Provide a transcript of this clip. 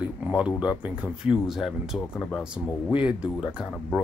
Muddled up and confused, having talking about some old weird dude, I kind of brought.